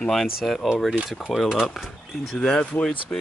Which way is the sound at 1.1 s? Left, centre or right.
Centre.